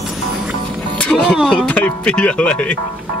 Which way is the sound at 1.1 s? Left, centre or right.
Centre.